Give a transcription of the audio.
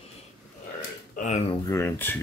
Alright, I'm going to